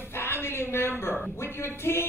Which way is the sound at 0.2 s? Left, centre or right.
Left.